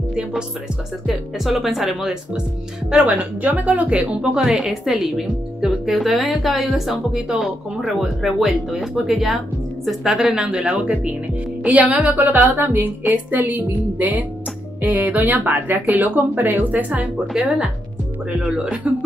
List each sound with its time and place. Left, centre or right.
1.0 s speech: centre
3.0 s speech: right
4.4 s speech: centre
10.1 s speech: centre; by 17.1 s right
17.3 s speech: centre